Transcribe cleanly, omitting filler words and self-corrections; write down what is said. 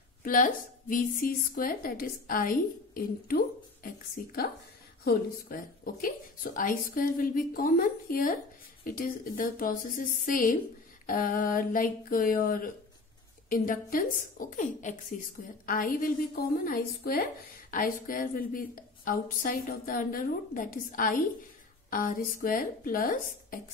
Plus VC square, that is I into XC ka whole square. Okay, so I square will be common here. It is, the process is same like your inductance. Okay, XC square. I will be common, I square. I square will be outside of the under root, that is I R square plus X.